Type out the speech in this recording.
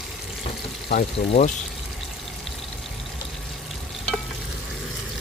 Thanks so much.